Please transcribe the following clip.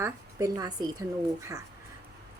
เป็นราศีธนูค่ะ